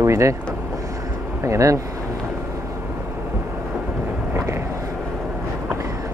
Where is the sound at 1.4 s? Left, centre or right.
Right.